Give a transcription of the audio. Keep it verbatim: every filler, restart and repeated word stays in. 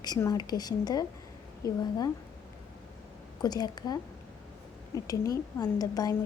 Mix ಮಾಡ್ಕೇಸಿಂದ ಇವಾಗ ಕುದಿಯಾಕ ಇಟ್ಟೀನಿ. ಒಂದು ಬಾಯಿ.